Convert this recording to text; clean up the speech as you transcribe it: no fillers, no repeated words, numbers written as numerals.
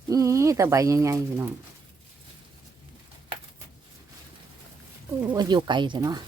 นี่แต่ใบใหญ่ๆพี่น้อง โอ้ยอยู่ไกลซะเนาะ